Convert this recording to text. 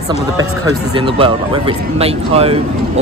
Some of the best coasters in the world, like whether it's Mako